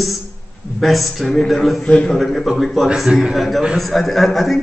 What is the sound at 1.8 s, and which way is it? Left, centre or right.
Speech, centre.